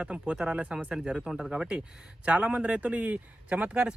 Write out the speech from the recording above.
పూతరాలే సమస్య అనేది జరుగుతూ ఉంటుంది. కాబట్టి చాలామంది రైతులు ఈ చమత్కార.